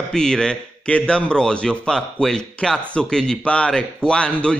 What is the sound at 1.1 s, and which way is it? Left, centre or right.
Speech, left.